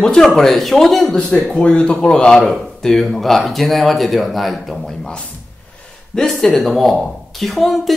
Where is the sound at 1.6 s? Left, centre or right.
Centre.